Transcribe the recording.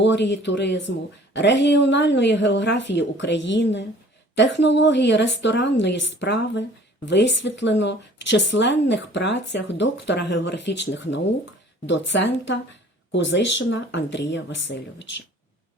Туризму, регіональної географії України, технології ресторанної справи висвітлено в численних працях доктора географічних наук, доцента Кузишина Андрія Васильовича.